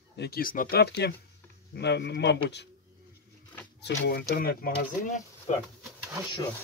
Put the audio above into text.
Якісь нотатки, мабуть, цього інтернет-магазину. Так, ну що.